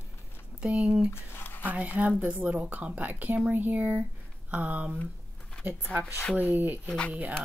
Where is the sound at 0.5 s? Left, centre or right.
Right.